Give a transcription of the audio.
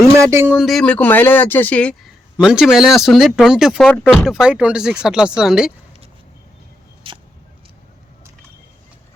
Matting ఉంది. మీకు mileage వచ్చేసి మంచి మైలేజ్ వస్తుంది. 24, 25, 26 అట్లా వస్తుందండి.